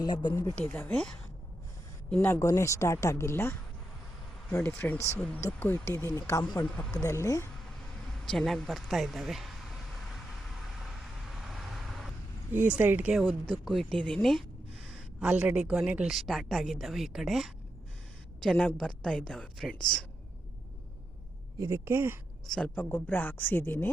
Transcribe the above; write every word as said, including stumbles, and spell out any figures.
ಎಲ್ಲ ಬಂದುಬಿಟ್ಟಿದ್ದಾವೆ, ಇನ್ನು ಗೊನೆ ಸ್ಟಾರ್ಟ್ ಆಗಿಲ್ಲ. ನೋಡಿ ಫ್ರೆಂಡ್ಸ್, ಉದ್ದಕ್ಕೂ ಇಟ್ಟಿದ್ದೀನಿ ಕಾಂಪೌಂಡ್ ಪಕ್ಕದಲ್ಲಿ, ಚೆನ್ನಾಗಿ ಬರ್ತಾ ಇದ್ದಾವೆ. ಈ ಸೈಡ್ಗೆ ಉದ್ದಕ್ಕೂ ಇಟ್ಟಿದ್ದೀನಿ, ಆಲ್ರೆಡಿ ಗೊನೆಗಳು ಸ್ಟಾರ್ಟ್ ಆಗಿದ್ದಾವೆ. ಈ ಕಡೆ ಚೆನ್ನಾಗಿ ಬರ್ತಾ ಇದ್ದಾವೆ ಫ್ರೆಂಡ್ಸ್. ಇದಕ್ಕೆ ಸ್ವಲ್ಪ ಗೊಬ್ಬರ ಹಾಕ್ಸಿದ್ದೀನಿ.